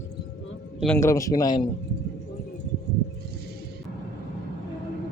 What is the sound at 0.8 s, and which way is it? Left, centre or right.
Speech, centre.